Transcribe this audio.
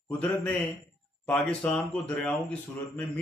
कुदरत ने पाकिस्तान को दरियाओं की सूरत में।